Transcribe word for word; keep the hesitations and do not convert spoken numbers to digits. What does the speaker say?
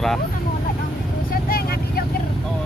Kamu.